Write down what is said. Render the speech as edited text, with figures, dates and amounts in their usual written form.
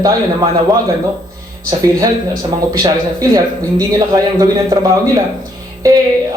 Tayo na manawagan, no, sa PhilHealth, sa mga opisyalis ng PhilHealth, kung hindi nila kayang gawin ang trabaho nila, eh,